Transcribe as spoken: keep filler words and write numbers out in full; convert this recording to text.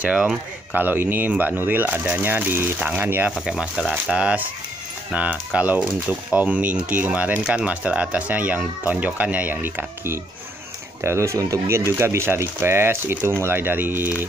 Kalau ini Mbak Nuril adanya di tangan ya, pakai masker atas. Nah, kalau untuk Om Mingki kemarin kan masker atasnya yang tonjokannya yang di kaki. Terus untuk gear juga bisa request, itu mulai dari